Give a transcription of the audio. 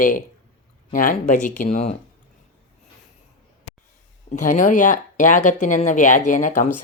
ഞാൻ ഭജിക്കുന്നു. ധനുർയാഗത്തിനെന്ന വ്യാജേന.